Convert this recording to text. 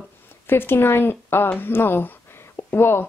59, no, well,